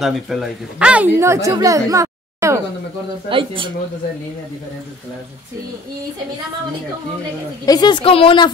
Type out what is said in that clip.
Mi pelo ahí. Ay, no, chufla, más feo. Cuando me corto el pelo siempre me gusta hacer líneas diferentes clases. Sí, y se mira más bonito un hombre que se quita. Ese es como una.